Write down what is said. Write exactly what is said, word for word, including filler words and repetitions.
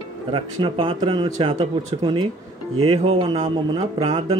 రక్షణ పాత్రను చేతపుచ్చుకొని యెహోవా నామమున ప్రార్థన.